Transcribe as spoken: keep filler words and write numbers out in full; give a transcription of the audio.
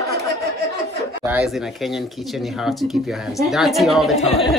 Guys, in a Kenyan kitchen, you have to keep your hands dirty all the time.